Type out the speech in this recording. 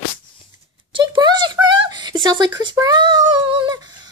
Jake Brown, Jake Brown! It sounds like Chris Brown.